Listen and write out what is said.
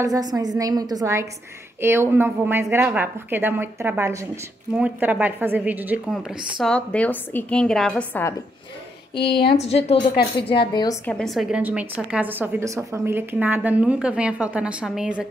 Visualizações nem muitos likes, eu não vou mais gravar, porque dá muito trabalho, gente. Muito trabalho fazer vídeo de compra. Só Deus e quem grava sabe. E antes de tudo, eu quero pedir a Deus que abençoe grandemente sua casa, sua vida, sua família, que nada nunca venha faltar na sua mesa.